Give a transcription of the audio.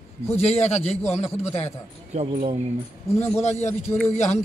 खुद यही आया था, जेई को हमने खुद बताया था। क्या बोला उन्होंने? उन्होंने बोला जी अभी चोरी हुई है, हम।